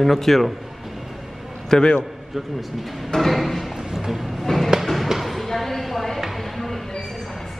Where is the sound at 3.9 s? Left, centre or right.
Centre.